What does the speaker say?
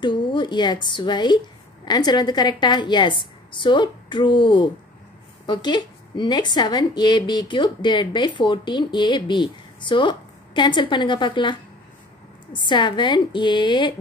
2xy. Answer வந்து கரெக்டா? Yes. So true. Okay, next 7ab cube divide by 14ab. So cancel பண்ணுங்க பார்க்கலாம். 7a.